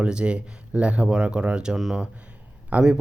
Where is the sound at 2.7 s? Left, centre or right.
Right.